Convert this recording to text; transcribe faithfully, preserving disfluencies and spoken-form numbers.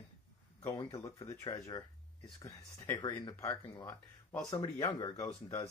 Going to look for the treasure is gonna stay right in the parking lot while somebody younger goes and does.